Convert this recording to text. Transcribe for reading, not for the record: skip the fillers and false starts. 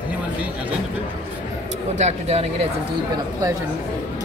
Human beings, as individuals. Well, Dr. Dunning, it has indeed been a pleasure.